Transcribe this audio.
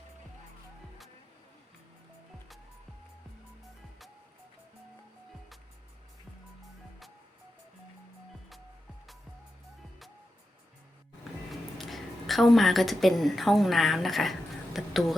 เข้ามาก็จะเป็นห้องน้ำนะคะ ประตู